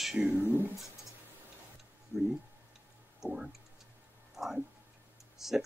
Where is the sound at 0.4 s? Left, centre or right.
Right.